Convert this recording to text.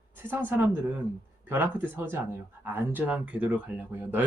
세상 사람들은 벼랑 끝에 서지 않아요. 안전한 궤도를 가려고 해요.